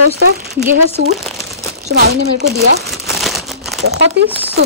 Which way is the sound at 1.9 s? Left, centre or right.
Right.